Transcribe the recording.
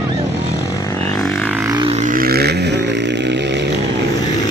(no speech)